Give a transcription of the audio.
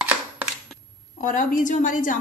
और अब ये जो हमारे जामुन